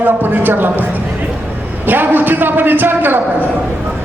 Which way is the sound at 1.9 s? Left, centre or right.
Right.